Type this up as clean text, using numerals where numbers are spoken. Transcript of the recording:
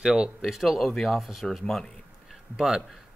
They still owe the officers money, but